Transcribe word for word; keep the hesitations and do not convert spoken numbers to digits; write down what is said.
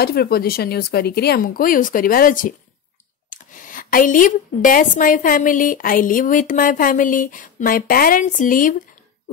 Preposition use କରିକିରି ଆମକୁ use କରିବାର ଅଛି। I live dash my family. I live with my family. My parents live.